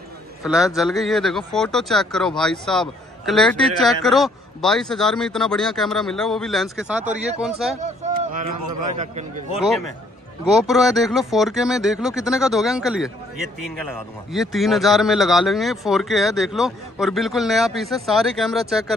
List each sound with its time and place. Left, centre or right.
0.5 s speech: centre
8.6 s a man's voice: right
8.9 s a man's voice: right
10.7 s speech: centre